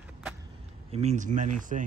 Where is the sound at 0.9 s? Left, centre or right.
Right.